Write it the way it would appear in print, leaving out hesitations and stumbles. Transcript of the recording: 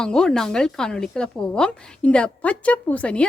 வாங்கோ நாங்கள் காணொலிக்குள்ள போவோம். இந்த பச்சை பூசணியை